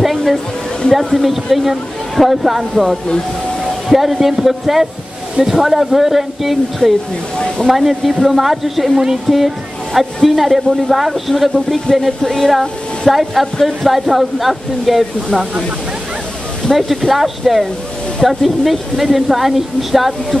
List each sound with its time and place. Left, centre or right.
0.0 s a sound: centre
0.9 s speech: centre
7.3 s a sound: centre
7.7 s speech: centre
8.9 s a sound: centre
9.9 s speech: centre
13.1 s speech: centre
16.6 s speech: centre
17.1 s speech: centre